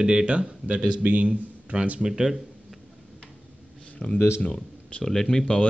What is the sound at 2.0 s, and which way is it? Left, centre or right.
Speech, centre.